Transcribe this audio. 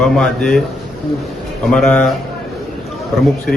આજે અમારા પ્રમુખ શ્રી.